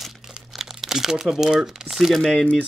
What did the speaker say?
Y por favor, sígueme en mis